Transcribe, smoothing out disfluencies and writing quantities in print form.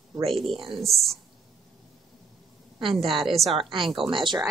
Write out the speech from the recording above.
radians. And that is our angle measure.